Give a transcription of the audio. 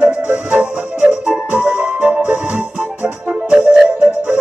(no speech)